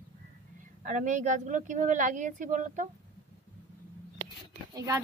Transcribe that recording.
আর আমি এই গাছগুলো কিভাবে লাগিয়েছি বলো তো? এই গাছ।